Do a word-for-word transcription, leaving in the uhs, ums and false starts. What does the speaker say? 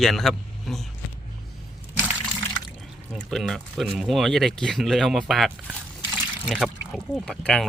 ยนครับนี่ เปิ้นนะเปิ้นหัวจะได้กินเลยเอามาฝาก นี่ครับโอ้ปากก้าง